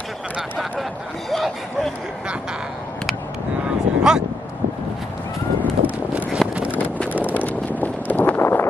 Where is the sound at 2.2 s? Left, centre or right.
Centre.